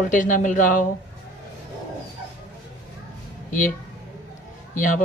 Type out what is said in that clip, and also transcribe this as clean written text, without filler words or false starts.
Voltage ना मिल रहा हो, ये यहाँ पर।